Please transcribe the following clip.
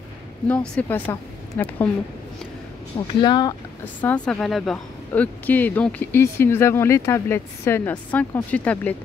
Non, c'est pas ça, la promo. Donc là, ça va là-bas. Ok, donc ici, nous avons les tablettes Sun, 58 tablettes.